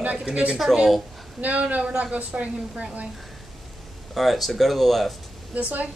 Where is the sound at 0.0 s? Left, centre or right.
Right.